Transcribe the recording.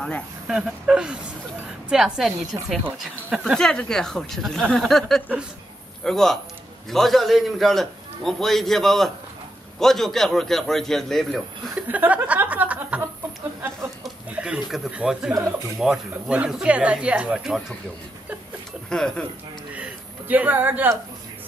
来。这样算你吃才好吃，不蘸这个好吃着呢。二哥，常想来你们这儿了，我婆一天把我光就干活干活一天来不了。你跟他光就忙着了，我这虽然我常出不了门。这边儿子。